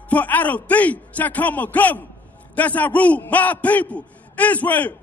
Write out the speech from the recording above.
For out of thee shall come a governor that shall rule my people, Israel.